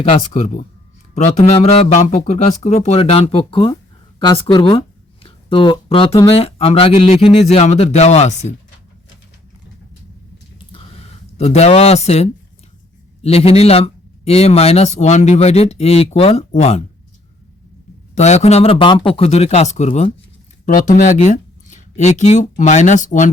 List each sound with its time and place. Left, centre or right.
0.0 s speech: left
10.7 s a sound: left
13.2 s speech: left
18.1 s speech: left